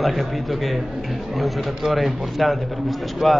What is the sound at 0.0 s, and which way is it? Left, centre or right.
A man's voice, centre.